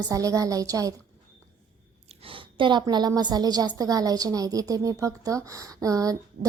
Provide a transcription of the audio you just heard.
मसाले घालायचे आहेत. तर आपल्याला मसाले जास्त घालायचे नाहीत. इथे मी फक्त.